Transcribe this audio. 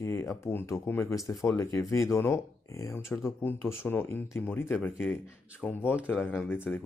Che appunto come queste folle che vedono e a un certo punto sono intimorite perché sconvolte dalla grandezza di